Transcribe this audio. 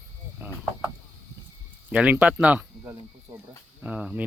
Oh. Galing pat, no? Ang galing po, sobra. Oh, may